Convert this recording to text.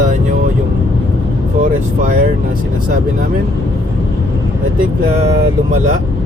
Nyo yung forest fire na sinasabi namin. I think lumala.